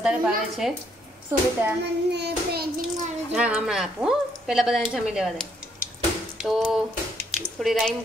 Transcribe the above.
વધારે ભાવે છે. શું બેટા? હા, હમણાં આપું હો. પેલા બધાને જમી લેવા દે. તો થોડી રાઈમ.